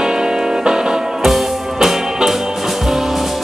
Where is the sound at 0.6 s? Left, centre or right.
Centre.